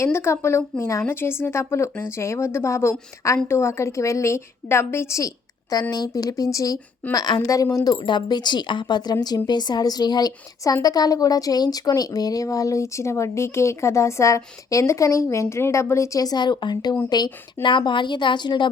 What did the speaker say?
ఎందుకు అప్పులు? మీ నాన్న చేసిన తప్పులు నువ్వు చేయవద్దు బాబు అంటూ అక్కడికి వెళ్ళి డబ్బిచ్చి తన్ని పిలిపించి అందరి ముందు డబ్బిచ్చి ఆ పత్రం చింపేశాడు శ్రీహరి. సంతకాలు కూడా చేయించుకొని వేరే వాళ్ళు ఇచ్చిన వడ్డీకే కదా సార్, ఎందుకని వెంటనే డబ్బులు ఇచ్చేశారు అంటూ ఉంటే నా భార్య దాచిన డబ్బు.